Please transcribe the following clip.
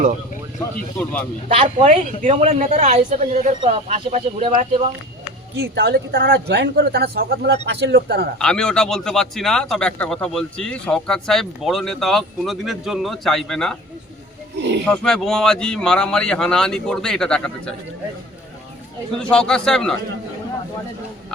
কি করবো আমি? তারপরেই তৃণমূলের নেতারা আইএসএফ এর নেতাদের পাশে পাশে ঘুরে বেড়াচ্ছে এবং কি তাহলে কি তারা জয়েন করবে? তারা শওকত মোল্লার পাশের লোক তারা। আমি ওটা বলতে পারছি না, তবে একটা কথা বলছি, শওকত সাহেব বড় নেতা হোক কোনোদিনের জন্য চাইবে না, সবসময় বোমাবাজি, মারামারি, হানাহানি করবে, এটা দেখাতে চাই। শুধু শওকত সাহেব নয়।